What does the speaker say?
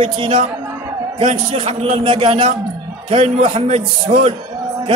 بيتنا كان الشيخ عبد الله المكانة، كاين محمد السهول.